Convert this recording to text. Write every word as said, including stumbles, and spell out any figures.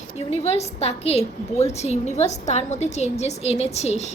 Universe তাকে বলছে, universe তার মধ্যে চেঞ্জেস এনেছে।